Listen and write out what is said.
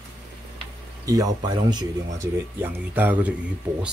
以后白龙雪另外一个养鱼大哥叫余博。